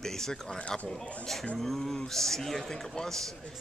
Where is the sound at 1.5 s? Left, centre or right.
Centre.